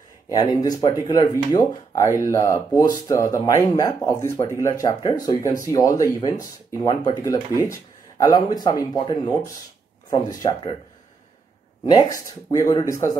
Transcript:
And in this particular video, I'll post the mind map of this particular chapter, so you can see all the events in one particular page, along with some important notes from this chapter. Next, we are going to discuss the